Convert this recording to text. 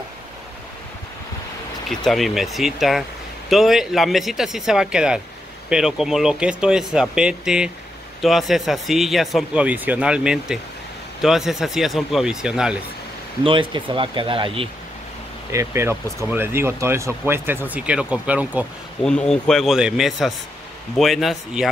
Aquí está mi mesita. La mesita sí se va a quedar. Pero como lo que esto es tapete, todas esas sillas son provisionalmente. Todas esas sillas son provisionales. No es que se va a quedar allí. Pero pues como les digo, todo eso cuesta. Eso sí quiero comprar un juego de mesas buenas y